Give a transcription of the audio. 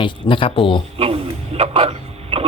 นะครับปู่ แล้วก็